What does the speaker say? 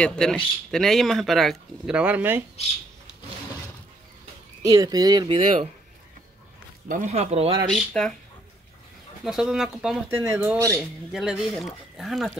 Tené ahí más para grabarme ahí. Y despedir el video. Vamos a probar ahorita. Nosotros no ocupamos tenedores. Ya le dije, no, es nuestro.